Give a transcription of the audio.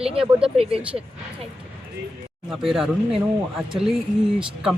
About the prevention. Thank you. నా పేరు అరుణ్. నేను యాక్చువల్లీ ఈ